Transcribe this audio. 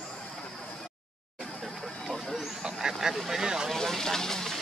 អត់អាចមិនឡើងតាំង។